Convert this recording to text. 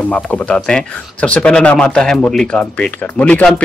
हम आपको बताते हैं। सबसे पहला नाम आता है मुरलीकांत पेटकर। मुरलीकांत।